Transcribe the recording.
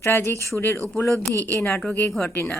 Tragic সুরের উপলব্ধি এ নাটকে ঘটে না।